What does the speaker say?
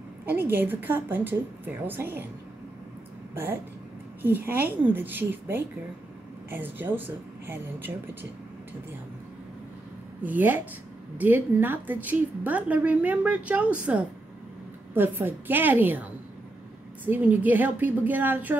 And he gave the cup unto Pharaoh's hand. But he hanged the chief baker, as Joseph had interpreted to them. Yet did not the chief butler remember Joseph, but forget him. See, when you help people get out of trouble,